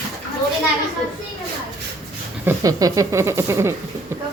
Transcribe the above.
દોડીને આવીશું.